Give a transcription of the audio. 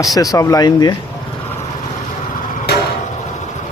আসছে সব লাইন দিয়ে।